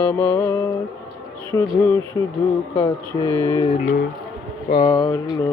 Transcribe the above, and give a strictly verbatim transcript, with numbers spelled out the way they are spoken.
আমার, শুধু শুধু কাছে এলো পারল।